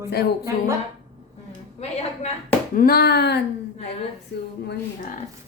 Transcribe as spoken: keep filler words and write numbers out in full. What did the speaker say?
ใส่หกสูง อืมไม่ยักนะ นั่นใส่หกสูงไม่หา